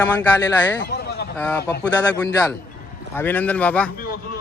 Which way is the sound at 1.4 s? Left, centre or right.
Centre.